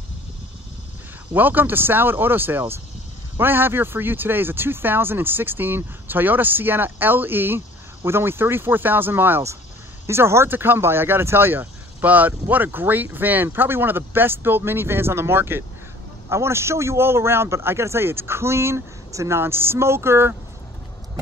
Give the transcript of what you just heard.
Welcome to Sallet Auto Sales. What I have here for you today is a 2016 Toyota Sienna LE with only 34,000 miles. These are hard to come by, I gotta tell you, but what a great van. Probably one of the best built minivans on the market. I wanna show you all around, but I gotta tell you, it's clean, it's a non-smoker.